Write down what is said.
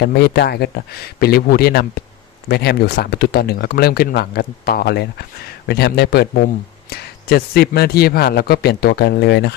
กันไม่ได้ก็เป็นลิเวอร์พูลที่นำ เวสต์แฮมอยู่3ประตูต่อ1แล้วก็เริ่มขึ้นหลังกันต่อเลยนะเวสต์แฮมได้เปิดมุม 70 นาทีผ่านแล้วก็เปลี่ยนตัวกันเลยนะ